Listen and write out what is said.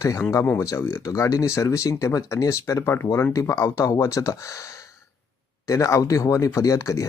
થઈ હંગામો મચાવ્યો હતો. ગાડીની સર્વિસિંગ તેમજ અન્ય સ્પેરપાર્ટ વોરંટીમાં આવતા હોવા છતાં તેને આવતી હોવાની ફરિયાદ કરી.